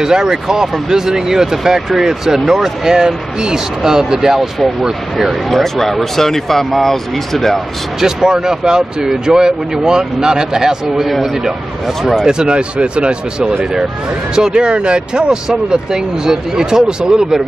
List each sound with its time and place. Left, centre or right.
0.0 s speech: centre
8.0 s speech: centre
12.0 s speech: centre
12.3 s speech: centre
14.3 s speech: centre